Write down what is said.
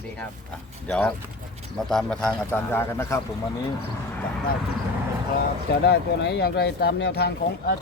ดีครับ อ่ะเดี๋ยว มาตามมาทางอาจารย์ยากันนะครับ ผมวันนี้จะได้ที่ไหนครับ จะได้ตัวไหนอย่างไรตามแนวทางของอา